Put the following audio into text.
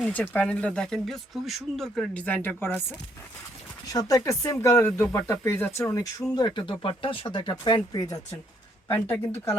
নিচের প্যানেলটা দেখেন বেশ খুবই সুন্দর করে ডিজাইনটা করা আছে। সাথে একটা সেম কালারের দোপাট্টা পেয়ে যাচ্ছেন, অনেক সুন্দর একটা দোপাট্টা, সাথে একটা প্যান্ট পেয়ে যাচ্ছেন। প্যান্টটা কিন্তু কালার।